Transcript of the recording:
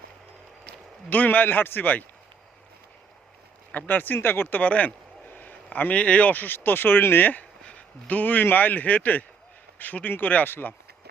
2 mile হাঁটছি ভাই। আপনার চিন্তা করতে পারেন, আমি এই অসুস্থ শরীর নিয়ে 2 মাইল হেঁটে শুটিং করে আসলাম।